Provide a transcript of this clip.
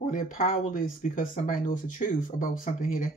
Or they're powerless because somebody knows the truth about something here that